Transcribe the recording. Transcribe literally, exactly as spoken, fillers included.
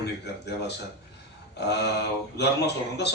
பண்ணியிருக்காரு தேவா சார். உதாரணமாக சொல்கிறதா.